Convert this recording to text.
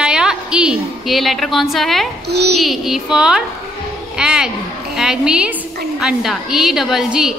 आया ई। ये लेटर कौन सा है? E। E for egg, egg means अंडा। E double G।